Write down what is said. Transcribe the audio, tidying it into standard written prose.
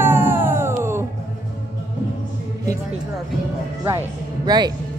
They learn through our people. Right, right.